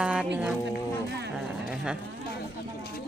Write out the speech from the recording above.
นะคะ นะคะ